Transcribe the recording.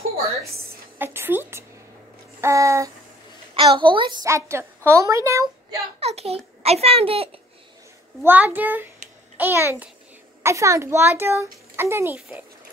Horse. A treat? A horse at the home right now? Yeah. Okay. I found it. Water, and I found water underneath it.